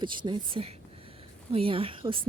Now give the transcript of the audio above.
Почнеться моя основна.